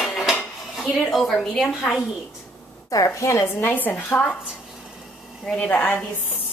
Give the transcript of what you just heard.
And heat it over medium-high heat. So our pan is nice and hot. Ready to add these.